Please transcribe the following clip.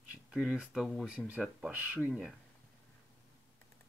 480 по шине.